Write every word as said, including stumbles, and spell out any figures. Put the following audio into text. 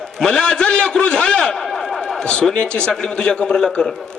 मला जर लेकरू झालं तर सोन्याची साखळी मी तुझ्या कमरेला करल.